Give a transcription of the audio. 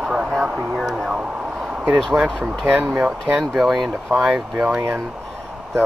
For a half a year now. It has went from 10 billion to 5 billion. The